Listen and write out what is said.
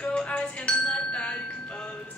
Go eyes, hand on my thigh, you can follow.